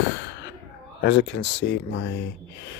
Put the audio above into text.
As you can see, my